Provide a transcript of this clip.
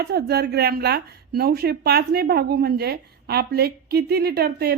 5000 ग्रॅमला 905ने भागू, म्हणजे आपले किती लिटर तेल?